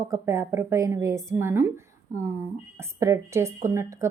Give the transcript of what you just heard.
ఒక పేపర్ పైన వేసి మనం స్ప్రెడ్ చేసుకున్నట్టుగా.